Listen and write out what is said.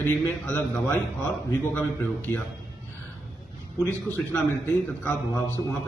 शरीर में अलग दवाई और we go का भी प्रयोग किया। पुलिस को सूचना मिलते ही तत्काल प्रभाव से वहां।